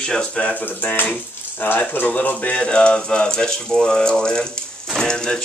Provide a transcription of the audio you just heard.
Chef's back with a bang. I put a little bit of vegetable oil in, and the